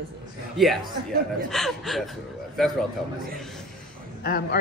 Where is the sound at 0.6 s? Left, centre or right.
Centre.